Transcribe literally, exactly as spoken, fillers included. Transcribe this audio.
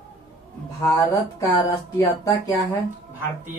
भारत का राष्ट्रीयता क्या है? भारतीय।